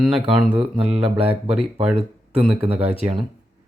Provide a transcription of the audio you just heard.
കാണുന്നത് നല്ല ബ്ലാക്ക്ബെറി പഴുത്ത് നിൽക്കുന്ന കാഴ്ചയാണ്.